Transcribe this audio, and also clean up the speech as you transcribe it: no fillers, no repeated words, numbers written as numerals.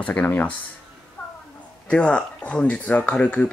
お酒飲みます。では本日は軽く。